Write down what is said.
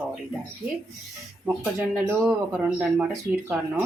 దానికి మొక్కజొన్నలు ఒక 2 అనమాట, స్వీట్ కార్న్.